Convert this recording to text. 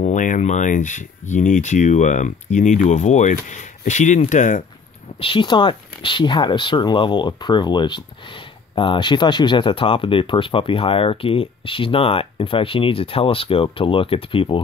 Landmines you need to avoid. She didn't. She thought she had a certain level of privilege. She thought she was at the top of the Pursepuppy hierarchy. She's not. In fact, she needs a telescope to look at the people.